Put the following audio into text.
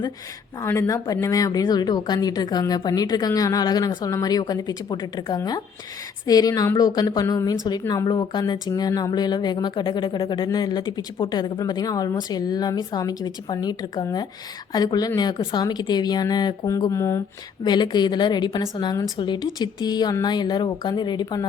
நானும் தான் பண்ணுவேன் அப்படின்னு சொல்லிட்டு உட்காந்துட்டு இருக்காங்க, பண்ணிகிட்ருக்காங்க. ஆனால் அழகாக நாங்கள் சொன்ன மாதிரியே உட்காந்து பிச்சு போட்டுட்ருக்காங்க. சரி நாமளும் உட்காந்து பண்ணுவோமேன்னு சொல்லிட்டு நாமளும் உட்காந்தாச்சுங்க. நாமளும் எல்லாம் வேகமாக கட கட கட கடன்னு எல்லாத்தையும் பிச்சு போட்டு அதுக்கப்புறம் பார்த்திங்கன்னா ஆல்மோஸ்ட் எல்லாமே சாமிக்கு வச்சு பண்ணிகிட்ருக்காங்க. அதுக்குள்ளே எனக்கு சாமிக்கு தேவையான குங்குமம், விளக்கு இதெல்லாம் ரெடி பண்ண சொன்னாங்கன்னு சொல்லிட்டு சித்தி அண்ணா எல்லோரும் உட்காந்து ரெடி பண்ண.